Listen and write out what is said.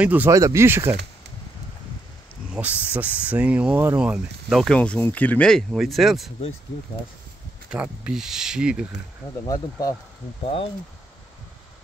Do zóio da bicha, cara. Nossa senhora, homem. Dá o quê? Uns 1,5 kg? Um 800? 2 quilos quase. Tá bexiga, cara. Nada mais de um palmo. Um palmo.